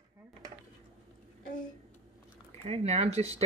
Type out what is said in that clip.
Okay, now I'm just